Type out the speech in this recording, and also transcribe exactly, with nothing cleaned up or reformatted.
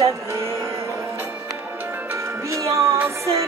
Beyoncé.